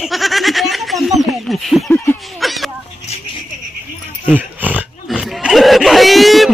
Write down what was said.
भाई।